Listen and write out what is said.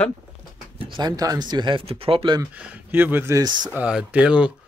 Sometimes you have the problem here with this Dell.